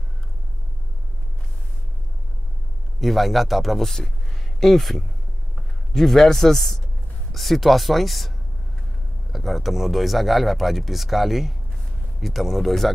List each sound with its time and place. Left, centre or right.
3.0 s a man's voice: centre
9.3 s speech: centre